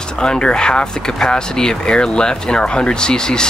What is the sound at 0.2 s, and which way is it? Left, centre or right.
Speech, centre.